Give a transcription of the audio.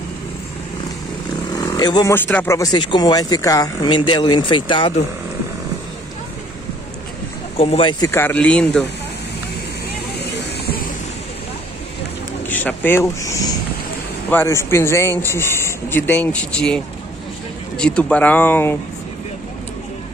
Eu vou mostrar para vocês como vai ficar Mindelo enfeitado. Como vai ficar lindo. Chapéus, vários pingentes de dente de tubarão.